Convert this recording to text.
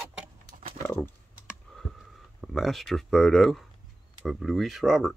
Oh, a master photo of Luis Robert.